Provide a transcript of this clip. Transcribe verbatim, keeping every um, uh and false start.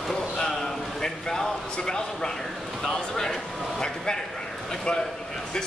Cool. Um, And Val, so Val's a runner. Val's a runner. A competitive runner. A But yes. this